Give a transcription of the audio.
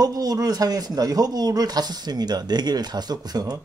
허브를 사용했습니다. 이 허브를 다 썼습니다. 4개를 다 썼고요.